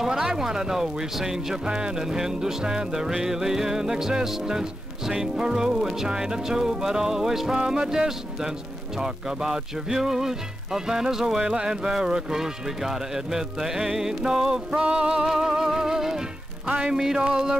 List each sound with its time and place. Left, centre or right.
0.0 s music: centre
14.7 s music: right
15.2 s music: centre
16.6 s speech: right
16.9 s music: centre